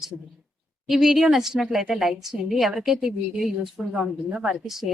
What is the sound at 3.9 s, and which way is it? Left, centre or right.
Speech, right.